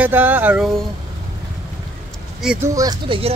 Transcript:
এটা আৰু এইটো একটো দেখি।